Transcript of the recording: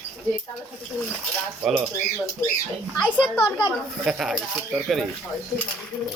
বলো। আইসের তরকারি। আইসের তরকারি।